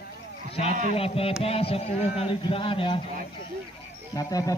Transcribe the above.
Satu apa-apa 10 kali gerakan ya. Satu apa.